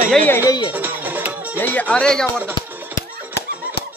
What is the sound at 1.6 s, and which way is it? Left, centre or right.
Speech, left.